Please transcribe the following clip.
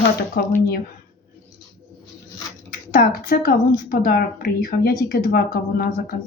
Багато кавунів. Так, це кавун в подарок приїхав. Я тільки два кавуна заказала.